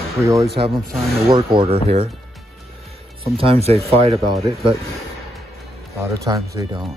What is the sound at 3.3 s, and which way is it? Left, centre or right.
Speech, right.